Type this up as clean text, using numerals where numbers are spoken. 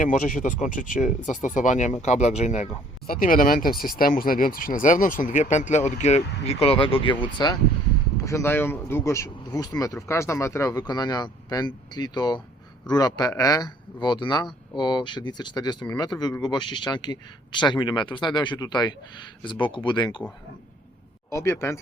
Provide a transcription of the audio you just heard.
Może się to skończyć zastosowaniem kabla grzejnego. Ostatnim elementem systemu znajdującym się na zewnątrz są dwie pętle od glikolowego GWC. Posiadają długość 200 metrów. Każda materiał wykonania pętli to rura PE wodna o średnicy 40 mm i grubości ścianki 3 mm. Znajdują się tutaj z boku budynku. Obie pętle